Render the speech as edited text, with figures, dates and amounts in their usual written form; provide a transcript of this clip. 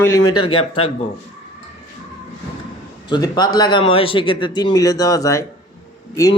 Millimetre gap থাকবো। যদি পাতলা গাম হয় সেক্ষেত্রে 3 মিলে দেওয়া যায়।